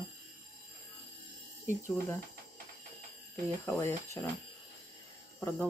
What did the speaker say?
Этюда. Приехала я вчера. Продолжаю.